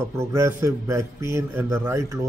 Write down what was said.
Progressive back pain and the right lower.